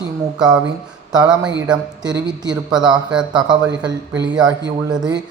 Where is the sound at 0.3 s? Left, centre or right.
Centre.